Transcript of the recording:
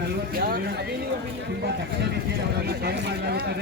ತುಂಬಾ ದಕ್ಷ ರೀತಿಯಲ್ಲಿ ಅವರನ್ನು ಕೇರ್ ಮಾಡಲಾಗುತ್ತದೆ.